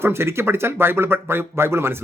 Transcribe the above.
ശരിക്കും പഠിച്ചാൽ ബൈബിൾ മനസ്സിലാവും.